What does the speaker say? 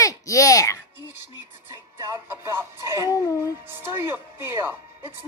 Yeah. Each need to take down about 10. Stow your fear. It's